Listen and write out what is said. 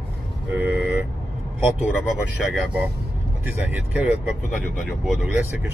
6 óra magasságába a 17 kerületben, akkor nagyon-nagyon boldog leszek, és